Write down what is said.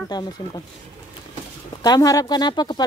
Tama simpang. Kam harapkan apa kepala?